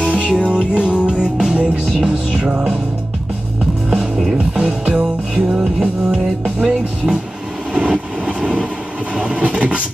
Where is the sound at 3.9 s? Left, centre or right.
Centre.